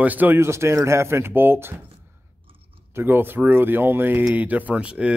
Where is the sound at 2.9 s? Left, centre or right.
Right.